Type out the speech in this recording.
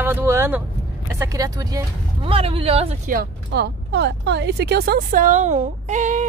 Do ano, essa criaturinha maravilhosa aqui, ó. Ó, ó, ó, esse aqui é o Sansão. É.